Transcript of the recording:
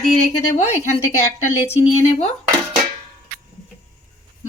দিয়ে রেখে দেবো। এখান থেকে একটা লেচি নিয়ে নেব।